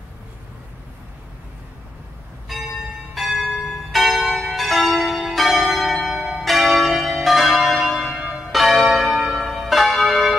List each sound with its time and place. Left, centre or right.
2.5 s church bell: centre
3.2 s change ringing: centre
8.7 s church bell: centre